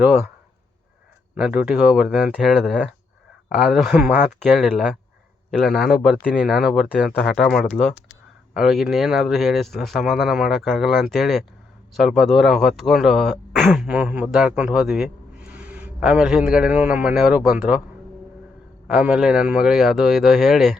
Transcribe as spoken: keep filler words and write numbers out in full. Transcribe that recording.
ನಾನು ಡ್ಯೂಟಿಗೆ ಹೋಗಿ ಬರ್ತೇನೆ ಅಂತ ಹೇಳಿದ್ರೆ, ಆದರೂ ಮಾತು ಕೇಳಲಿಲ್ಲ. ಇಲ್ಲ, ನಾನು ಬರ್ತೀನಿ, ನಾನು ಬರ್ತೀನಿ ಅಂತ ಹಠ ಮಾಡಿದ್ಲು. ಅವಳಿಗೆ ಇನ್ನೇನಾದರೂ ಹೇಳಿ ಸಮಾಧಾನ ಮಾಡೋಕ್ಕಾಗಲ್ಲ ಅಂಥೇಳಿ ಸ್ವಲ್ಪ ದೂರ ಹೊತ್ಕೊಂಡು ಮುದ್ದಾಡ್ಕೊಂಡು ಹೋದ್ವಿ. ಆಮೇಲೆ ಹಿಂದ್ಗಡೆಯೂ ನಮ್ಮ ಮನೆಯವರು ಬಂದರು. ಆಮೇಲೆ ನನ್ನ ಮಗಳಿಗೆ ಅದು ಇದು ಹೇಳಿ.